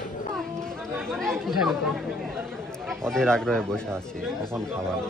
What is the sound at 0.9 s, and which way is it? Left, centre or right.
Speech, centre.